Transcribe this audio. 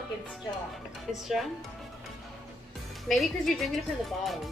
It's strong. It's strong? Maybe because you're drinking it from the bottom.